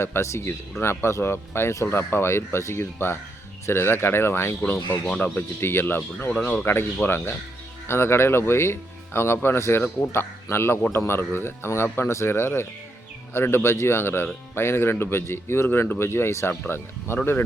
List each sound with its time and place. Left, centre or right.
0.0 s speech: left
5.0 s speech: centre
5.5 s speech: left